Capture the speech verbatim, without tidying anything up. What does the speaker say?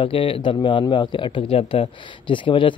के दरमियान में आके अटक जाता है, जिसकी वजह से।